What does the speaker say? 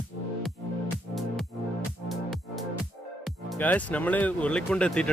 Guys, നമ്മൾ ഉരുളിക്കുണ്ട് എത്തിയിട്ടുണ്ട്.